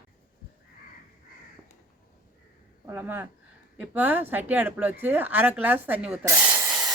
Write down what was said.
போலாமா? இப்போ சட்டி அடுப்பில் வச்சு அரை கிளாஸ் தண்ணி ஊற்றுறேன்.